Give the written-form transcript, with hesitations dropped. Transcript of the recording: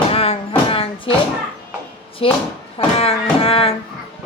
ห่างห่างชิด ชิดห่างห่าง